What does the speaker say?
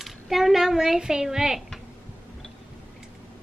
That's not my favorite.